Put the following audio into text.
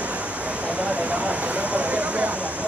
嚟緊啦，嚟緊啦，嚟緊。